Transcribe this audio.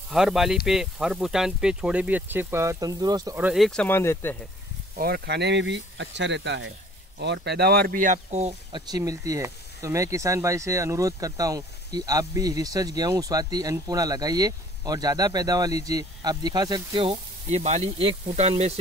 हर बाली पे, हर पुटान पे छोड़े भी अच्छे तंदुरुस्त और एक समान रहते हैं और खाने में भी अच्छा रहता है और पैदावार भी आपको अच्छी मिलती है। तो मैं किसान भाई से अनुरोध करता हूं कि आप भी रिसर्च गेहूं स्वाति अन्नपूर्णा लगाइए और ज़्यादा पैदावार लीजिए। आप दिखा सकते हो ये बाली एक फुटान में से।